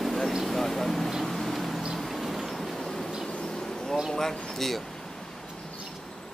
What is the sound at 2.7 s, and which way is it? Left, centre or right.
Train, centre.